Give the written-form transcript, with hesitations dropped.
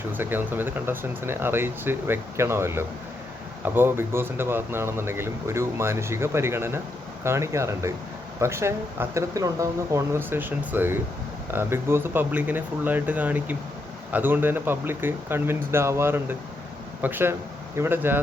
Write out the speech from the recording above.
ഇഷ്യൂസൊക്കെ ആവുന്ന സമയത്ത് കണ്ടസ്റ്റൻസിനെ അറിയിച്ച് വെക്കണമല്ലോ. അപ്പോൾ ബിഗ് ബോസിന്റെ ഭാഗത്തു നിന്നാണെന്നുണ്ടെങ്കിലും ഒരു മാനുഷിക പരിഗണന കാണിക്കാറുണ്ട്. പക്ഷേ അത്തരത്തിലുണ്ടാകുന്ന conversations big boss പബ്ലിക്കിനെ ഫുള്ളായിട്ട് കാണിക്കും. അതുകൊണ്ട് തന്നെ പബ്ലിക് കൺവിൻസ്ഡ് ആവാറുണ്ട്. പക്ഷേ ഇവിടെ.